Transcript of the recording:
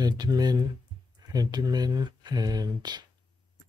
Admin, admin, and.